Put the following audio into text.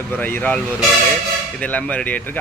அப்புறம் இறால் வறுவல், இது எல்லாமே ரெடி ஆகிட்டு இருக்கு.